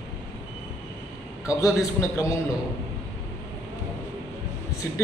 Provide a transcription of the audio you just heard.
కబ్జా తీసుకునే క్రమంలో సిట్టింగ్.